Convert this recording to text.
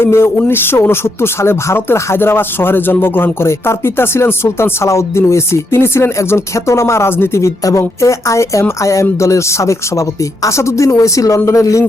মে 1969 সালে ভারতের হায়দ্রাবাদ শহরে জন্মগ্রহণ করে। তার পিতা ছিলেন সুলতান সালাউদ্দিন ওয়েসি। তিনি ছিলেন একজন খ্যাতনামা রাজনীতিবিদ এবং AIMIM দলের সাবেক সভাপতি। আসাদুদ্দিন ওয়েসি লন্ডনের।